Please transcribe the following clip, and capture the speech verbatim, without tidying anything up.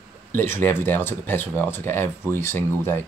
Literally every day I took the piss with it. I took it every single day.